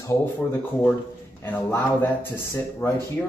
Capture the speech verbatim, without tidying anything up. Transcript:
Hole for the cord and allow that to sit right here.